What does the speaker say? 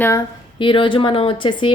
ఈరోజు మనం వచ్చేసి